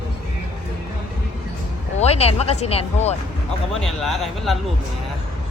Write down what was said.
โอ้ยแนนมันก็สิแนนโพด เอาคำว่าแนนหลาไงมันรันรูปนี่นะ